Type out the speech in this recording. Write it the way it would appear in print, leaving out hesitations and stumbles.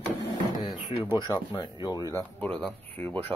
Suyu boşaltma yoluyla buradan suyu boşaltma.